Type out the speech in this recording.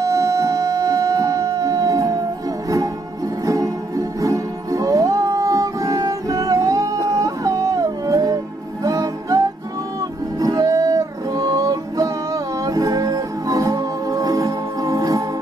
Oh, venerable Santa Cruz de Rondanejo.